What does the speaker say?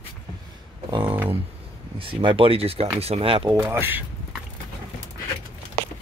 Let me see, my buddy just got me some Apple Wash.